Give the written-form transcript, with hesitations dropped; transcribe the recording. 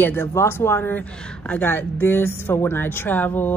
Yeah, the Voss water. I got this for when I travel.